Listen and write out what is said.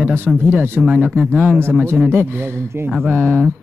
Das schon wieder, aber.